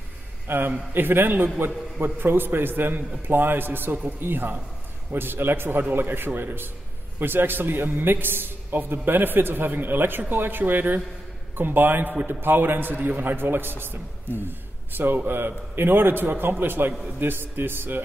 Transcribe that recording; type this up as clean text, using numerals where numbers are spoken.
If you then look what ProSpace then applies is so-called EHA, which is electro-hydraulic actuators, which is actually a mix of the benefits of having an electrical actuator combined with the power density of a hydraulic system. So in order to accomplish like this.